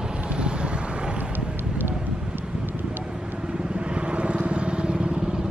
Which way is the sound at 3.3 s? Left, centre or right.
Right.